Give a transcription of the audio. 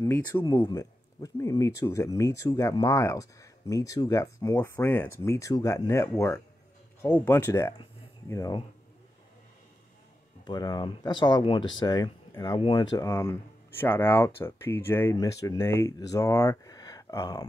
Me Too movement. What do you mean Me Too? Is that Me Too got miles. Me Too got more friends. Me Too got network. Whole bunch of that, you know. But that's all I wanted to say. And I wanted to shout out to PJ, Mr. Nate, Czar.